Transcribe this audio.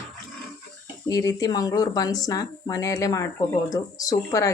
ಈ ರೀತಿ ಮಂಗಳೂರು ಬನ್ಸ್ನ ಮನೆಯಲ್ಲೇ ಮಾಡ್ಕೋಬೋದು. ಸೂಪರಾಗಿ.